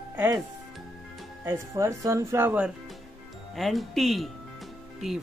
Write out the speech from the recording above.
S, S for sunflower, and T, T.